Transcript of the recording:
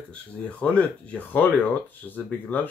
שזה יכול להיות שזה בגלל.